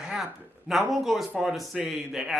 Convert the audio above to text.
Happened. Now, I won't go as far to say that